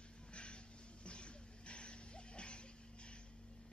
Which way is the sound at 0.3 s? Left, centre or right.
Left.